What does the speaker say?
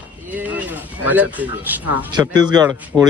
ये हाँ. छत्तीसगढ़.